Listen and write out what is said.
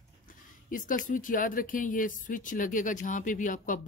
इसका स्विच याद रखें, ये स्विच लगेगा जहाँ पे भी आपका।